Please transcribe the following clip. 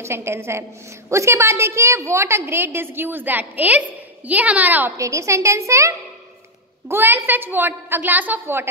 Sentence है। उसके बाद देखिए what a great disguise that is, ये हमारा ऑप्टेटिव सेंटेंस है। Go and fetch a glass of water.